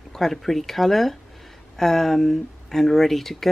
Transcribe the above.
Quite a pretty colour, and ready to go.